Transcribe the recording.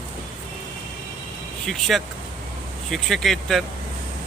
शिक्षक, शिक्षकेतर.